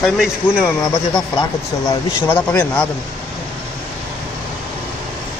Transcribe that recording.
Tá meio escuro, né, mano? A bateria tá fraca do celular. Vixe, não vai dar pra ver nada, mano.